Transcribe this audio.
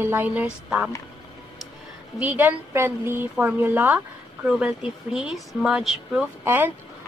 Liner stamp. Vegan-friendly formula, cruelty-free, smudge-proof, and